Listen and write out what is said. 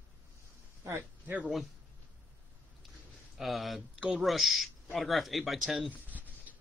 All right, hey everyone. Gold Rush autographed 8x10.